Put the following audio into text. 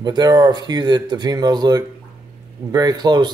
But there are a few that the females look very close.